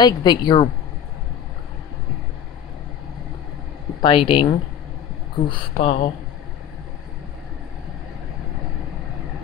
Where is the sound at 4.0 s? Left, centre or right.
Centre.